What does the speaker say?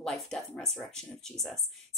life, death, and resurrection of Jesus.